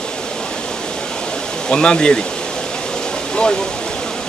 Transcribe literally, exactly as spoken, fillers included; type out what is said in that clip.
ഒന്നാം തീയതി.